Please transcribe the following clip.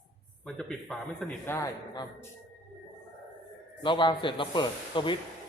มันจะปิดฝาไม่สนิทได้นะครับ เราวางเสร็จเราเปิดสวิตช์